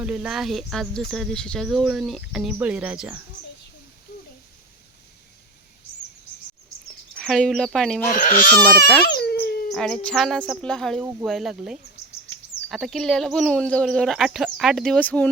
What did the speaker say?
बनवलेला आहे आज दुसऱ्या दिवशीच्या गवळणी आणि बळीराजा. हळीवला पाणी मारतोय समर्था आणि छान असं आपलं हळीव उगवायला लागलंय. आता किल्ल्याला बनवून जवळजवळ 8 दिवस होऊन.